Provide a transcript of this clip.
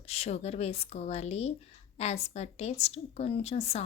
Sugar వేసుకోవాలి. As per taste కొంచెం.